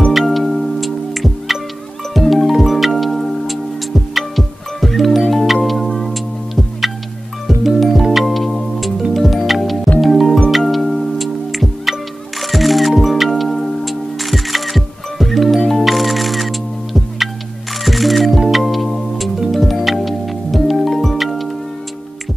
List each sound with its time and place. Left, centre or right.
0.1 s music: centre